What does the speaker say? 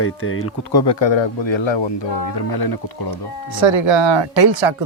ಐತೆ. ಇಲ್ಲಿ ಕುತ್ಕೋಬೇಕಾದ್ರೆ ಆಗ್ಬೋದು, ಎಲ್ಲ ಒಂದು ಇದ್ರ ಮೇಲೇನೆ ಕುತ್ಕೊಳ್ಳೋದು. ಸರ್, ಈಗ ಟೈಲ್ಸ್.